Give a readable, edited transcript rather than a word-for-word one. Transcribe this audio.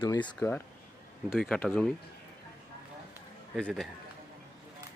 একদম স্কোয়ার, 2 কাঠা জমি। এই যে দেখেন।